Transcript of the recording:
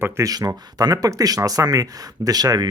Практично, та не практично, а самі дешеві.